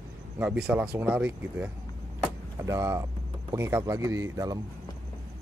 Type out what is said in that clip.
Nggak bisa langsung narik gitu ya. Ada pengikat lagi di dalam.